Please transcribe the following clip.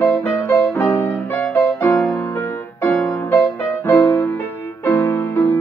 (no speech)